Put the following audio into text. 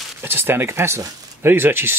It's a standard capacitor. These are actually